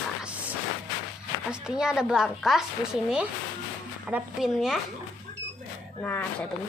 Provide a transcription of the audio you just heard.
Pastinya ada brankas di sini, ada pinnya. Nah, saya.